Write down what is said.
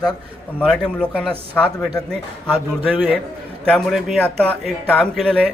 मराठी लोकांना साथ भेटत नाही, हा दुर्दैवी आहे. त्यामुळे मी आता एक ठाम केलेलं आहे.